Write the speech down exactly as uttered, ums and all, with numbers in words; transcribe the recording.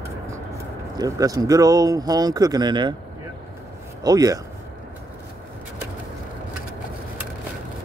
Yep, got some good old home cooking in there. Yeah. Oh, yeah.